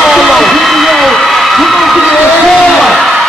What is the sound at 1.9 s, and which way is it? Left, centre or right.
Speech, centre.